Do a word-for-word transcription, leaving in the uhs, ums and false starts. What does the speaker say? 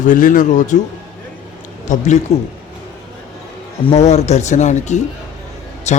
వెళ్ళిన రోజు పబ్లిక్ అమ్మవారి దర్శనానికి.